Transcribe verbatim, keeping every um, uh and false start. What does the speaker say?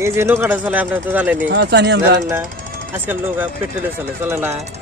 এই যে নৌকাটা চলে আপনারা তো জানেনই। হ্যাঁ, জানি আমরা। জানেন না? আজকাল নৌকা পেট্রোলে চলে, চলে না?